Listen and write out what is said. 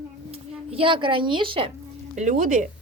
Як раніше люди.